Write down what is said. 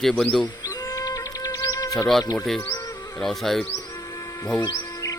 चे बंधू सर्वात मोठे रावसाहेब भाऊ.